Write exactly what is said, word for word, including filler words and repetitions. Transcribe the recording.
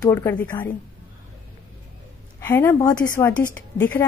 तोड़ कर दिखा रही हूँ, है ना, बहुत ही स्वादिष्ट दिख रहा।